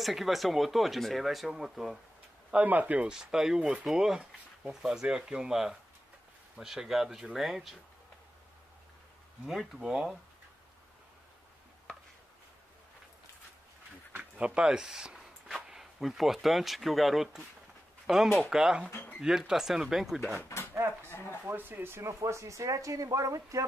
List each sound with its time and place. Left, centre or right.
0.0 s speech: centre
2.5 s speech: right
3.1 s speech: centre
9.5 s speech: centre
14.4 s speech: centre
21.1 s a sound: left
21.5 s speech: right
21.9 s speech: right